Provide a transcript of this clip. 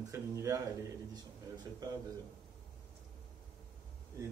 L'univers et l'édition. Mais ne le faites pas de zéro. Et